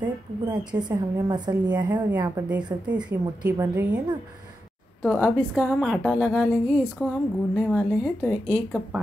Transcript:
पूरा अच्छे से हमने मसल लिया है और यहाँ पर देख सकते हैं इसकी मुट्ठी बन रही है ना। तो अब इसका हम आटा लगा लेंगे, इसको हम गूंदने वाले हैं। तो 1 कप।